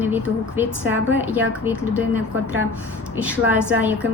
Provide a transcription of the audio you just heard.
Відгук від себе, як від людини, котра йшла за якимось.